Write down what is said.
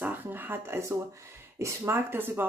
Sachen hat. Also ich mag das überhaupt.